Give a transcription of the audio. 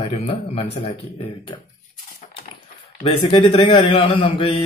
കാര്യം ഒന്ന് മനസ്സിലാക്കി ഇരിക്കാം. ബേസിക്കായിട്ട് ഇത്രയും കാര്യങ്ങളാണ് നമുക്ക് ഈ